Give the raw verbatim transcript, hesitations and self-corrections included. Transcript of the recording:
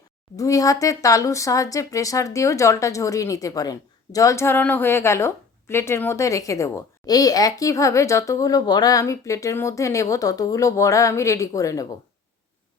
দুই হাতে তালুর সাহায্যে প্রেসার দিয়েও জলটা ঝরিয়ে নিতে পারেন। জল ঝরানো হয়ে গেল, প্লেটের মধ্যে রেখে দেব। এই একইভাবে যতগুলো বড়া আমি প্লেটের মধ্যে নেব ততগুলো বড়া আমি রেডি করে নেব।